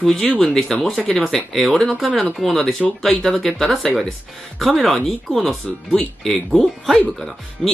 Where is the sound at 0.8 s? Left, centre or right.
Centre.